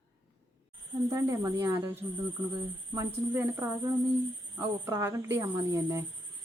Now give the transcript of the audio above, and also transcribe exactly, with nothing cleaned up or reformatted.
എന്താണ്ടേ അമ്മ നീ ആലോചിച്ചുകൊണ്ട് നിൽക്കണത്? മനുഷ്യനിൽ എന്നെ പ്രാഗണം നീ. ഓ, പ്രാഗണ്ടടി അമ്മ നീ എന്നെ.